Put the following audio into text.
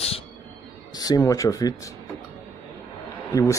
see much of it. You will.